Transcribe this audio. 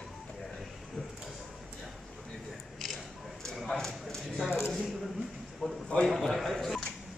Ya, seperti itu ya. Terima kasih. Oh iya, boleh.